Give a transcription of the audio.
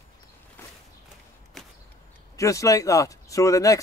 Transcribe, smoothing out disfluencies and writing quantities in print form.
Just like that. So the next